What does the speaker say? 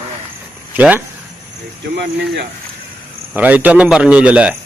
Rate ഒന്നും പറഞ്ഞില്ലല്ലേ?